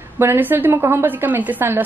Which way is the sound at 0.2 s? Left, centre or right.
Right.